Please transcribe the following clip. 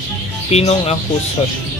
Pinong ang kusot.